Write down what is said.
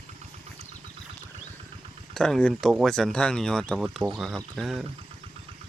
ทางอื่นตกว่าซั่น ทางนี้ฮอดแต่บ่ตกอะครับ